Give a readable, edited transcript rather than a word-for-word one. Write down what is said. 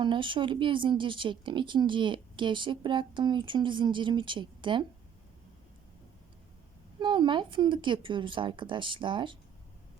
Sonra şöyle bir zincir çektim. İkinciyi gevşek bıraktım ve üçüncü zincirimi çektim. Normal fındık yapıyoruz arkadaşlar.